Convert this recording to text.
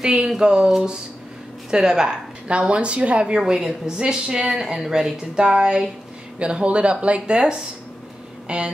Thing goes to the back. Now once you have your wig in position and ready to dye, you're gonna hold it up like this and